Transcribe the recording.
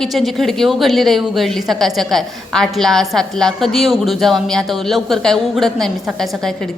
किचनची खिडकी उघडली रे उघडली सकाळ सकाळ 8ला 7ला कधीही उघडू जावा मी, आता लवकर काय उघडत नाही मी सकाळ सकाळ खिडकी.